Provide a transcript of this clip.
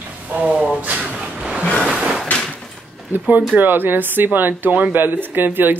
Oh. The poor girl is going to sleep on a dorm bed that's going to feel like